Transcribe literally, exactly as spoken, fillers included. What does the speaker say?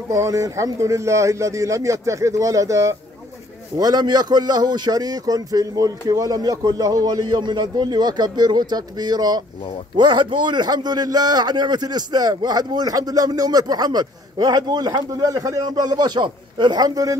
الحمد لله الذي لم يتخذ ولدا ولم يكن له شريك في الملك ولم يكن له ولي من الذل وكبره تكبيرا. الله أكبر. واحد بيقول الحمد لله على نعمة الإسلام، واحد بيقول الحمد لله من أمة محمد، واحد بيقول الحمد لله اللي خلينا من البشر، الحمد لله.